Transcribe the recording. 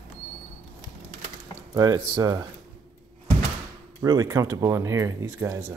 But it's really comfortable in here. These guys